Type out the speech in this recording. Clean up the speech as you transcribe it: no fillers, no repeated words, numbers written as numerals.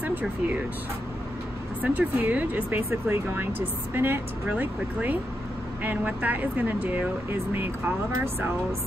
Centrifuge. The centrifuge is basically going to spin it really quickly, and what that is going to do is make all of our cells